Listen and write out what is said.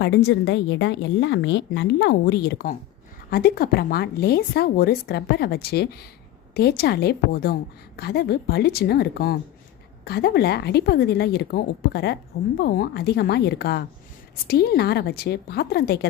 படிஞ்சிருந்த இடம் எல்லாமே நல்லா ஊறி இருக்கும். அதுக்கப்புறமா லேசாக ஒரு ஸ்க்ரப்பரை வச்சு தேய்ச்சாலே போதும், கதவு பளிச்சுன்னு இருக்கும். கதவில் அடிப்பகுதியில் இருக்கும் உப்புக்கரை ரொம்பவும் அதிகமாக இருக்கா? ஸ்டீல் நாரை வச்சு பாத்திரம் தேய்க்க.